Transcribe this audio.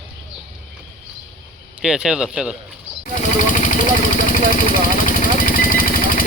ঠিক আছে, ছেড়ে দাও, ছেড়ে দাও।